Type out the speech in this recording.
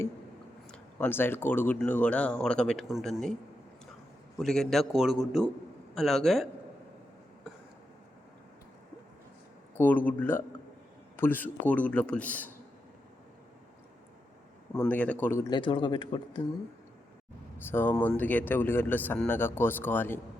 One side కోడిగుడ్లు కూడా ఉడకబెట్టుకుంటుంది. ఉల్లిగడ్డ, కోడిగుడ్డు, అలాగే కోడిగుడ్ల పులుసు. కోడిగుడ్ల పులుసు. ముందుకైతే కోడిగుడ్లు అయితే ఉడకబెట్టుకుంటుంది. సో ముందుకైతే ఉల్లిగడ్డలు సన్నగా కోసుకోవాలి.